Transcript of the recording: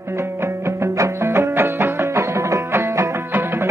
(no speech)